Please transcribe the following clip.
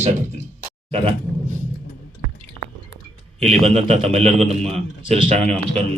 ಇಷ್ಟಪಡ್ತೀನಿ. ನಮಸ್ಕಾರ. ಇಲ್ಲಿ ಬಂದಂಥ ತಮ್ಮೆಲ್ಲರಿಗೂ ನಮ್ಮ ಶಿರಷ್ಟಾಂಗ ನಮಸ್ಕಾರ.